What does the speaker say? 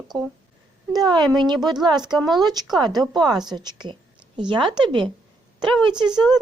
Дай мені, будь ласка, молочка до пасочки. Я тобі травиці.